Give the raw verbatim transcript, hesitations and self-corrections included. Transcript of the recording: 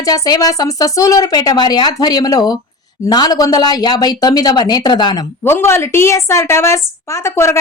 సేవా సంస్థ సూళ్లూరుపేట వారి ఆధ్వర్యంలో నాలుగు వందల యాభై తొమ్మిదవ నేత్రదానం. ఒంగోలు టిఎస్ఆర్ టవర్స్ పాత కూరగాయ.